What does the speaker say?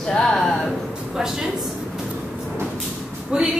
Job. Questions? What do you